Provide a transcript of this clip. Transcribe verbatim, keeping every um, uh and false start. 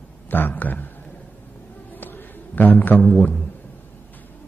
ต่างกัน การกังวล